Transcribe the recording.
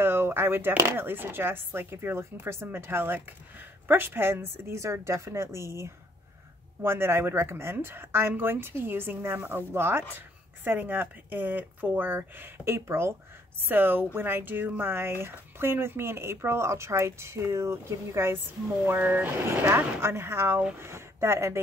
So I would definitely suggest, like, if you're looking for some metallic brush pens, these are definitely one that I would recommend. I'm going to be using them a lot setting up it for April. So when I do my plan with me in April, I'll try to give you guys more feedback on how that